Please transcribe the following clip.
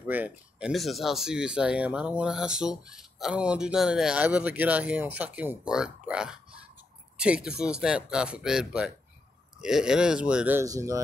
Bread. And this is how serious I am. I don't want to hustle. I don't want to do none of that. I'd rather get out here and fucking work, bruh. Take the food stamp, God forbid, but it is what it is, you know.